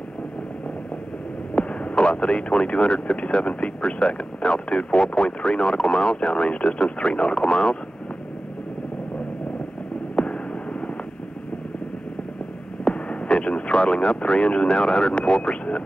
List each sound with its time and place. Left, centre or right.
1.5 s speech: left
10.1 s a sound: left
12.8 s speech: left